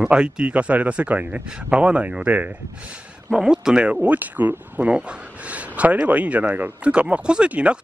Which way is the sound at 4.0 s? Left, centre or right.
Right.